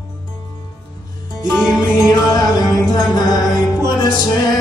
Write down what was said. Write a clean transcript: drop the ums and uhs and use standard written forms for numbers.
Y miro a la ventana y puede ser.